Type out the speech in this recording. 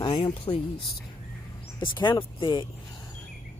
I am pleased. It's kind of thick.